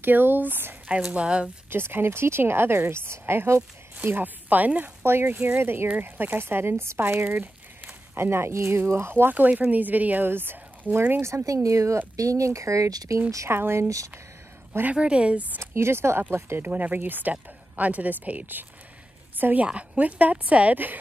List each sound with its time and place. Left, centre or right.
0.0 s speech: right
1.1 s a woman's voice: right
1.7 s speech: right
4.0 s speech: right
5.0 s speech: right
9.3 s speech: right
10.2 s speech: right
11.1 s speech: right
13.5 s speech: right
13.8 s speech: right
14.9 s a woman's voice: right
15.6 s speech: right
19.3 s a sound: right
19.6 s a woman's voice: right